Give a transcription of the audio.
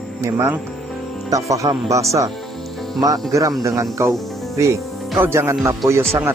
Memang tak faham bahasa. Mak geram dengan kau, Ri. Kau jangan napoyo sangat.